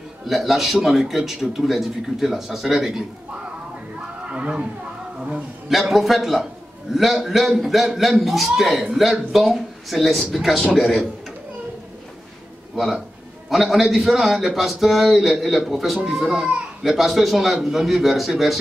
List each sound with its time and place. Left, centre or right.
0.3 s a man's voice: centre
4.3 s speech: right
5.7 s a man's voice: centre
12.7 s a man's voice: centre